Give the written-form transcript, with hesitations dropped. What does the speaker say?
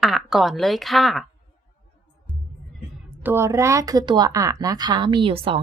อะก่อนเลยค่ะ ตัวแรกคือตัวอะนะคะ มีอยู่2